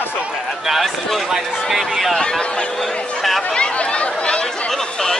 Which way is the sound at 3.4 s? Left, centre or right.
Centre.